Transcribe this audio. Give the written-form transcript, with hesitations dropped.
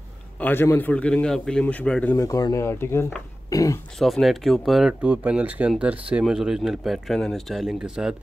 आज हम अनफोल्ड करेंगे आपके लिए मुश ब्राइडल में एक और नया article soft net के ऊपर टू पैनल्स के अंदर same as original pattern and styling के साथ।